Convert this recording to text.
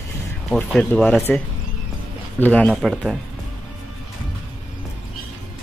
और फिर दोबारा से लगाना पड़ता है।